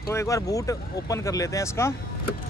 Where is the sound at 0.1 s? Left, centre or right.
Centre.